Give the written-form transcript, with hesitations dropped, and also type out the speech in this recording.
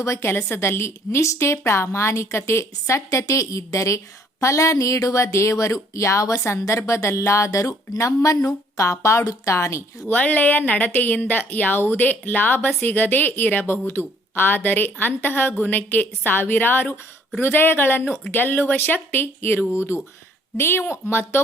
ಕೆಲಸದಲ್ಲಿ ನಿಷ್ಠೆ, ಪ್ರಾಮಾಣಿಕತೆ, ಸತ್ಯತೆ ಇದ್ದರೆ ಫಲ ನೀಡುವ ದೇವರು ಯಾವ ಸಂದರ್ಭದಲ್ಲಾದರೂ ನಮ್ಮನ್ನು ಕಾಪಾಡುತ್ತಾನೆ. ಒಳ್ಳೆಯ ನಡತೆಯಿಂದ ಯಾವುದೇ ಲಾಭ ಸಿಗದೇ ಇರಬಹುದು, ಆದರೆ ಅಂತಹ ಗುಣಕ್ಕೆ ಸಾವಿರಾರು ಹೃದಯಗಳನ್ನು ಗೆಲ್ಲುವ ಶಕ್ತಿ ಇರುವುದು. ನೀವು.